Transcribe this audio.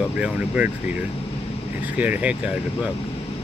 Up there on the bird feeder and scared the heck out of the buck.